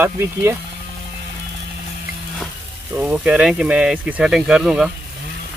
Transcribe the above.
बात भी की है, तो वो कह रहे हैं कि मैं इसकी सेटिंग कर दूंगा।